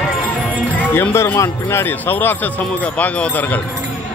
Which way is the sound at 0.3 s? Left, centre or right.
Centre.